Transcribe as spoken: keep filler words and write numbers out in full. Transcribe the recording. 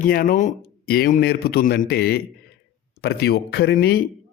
జ్ఞానం ఏం నేర్పుతుందంటే ప్రతి ఒక్కరిని.